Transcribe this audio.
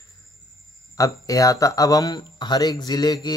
अब अहाता, अब हम हर एक ज़िले की।